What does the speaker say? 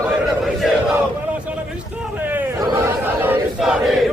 സർവകലാശാല രജിസ്ട്രാറെ.